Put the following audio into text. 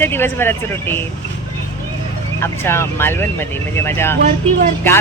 दिवसभराचं रुटीन आमच्या मालवणमध्ये, म्हणजे माझ्या वरती वरती.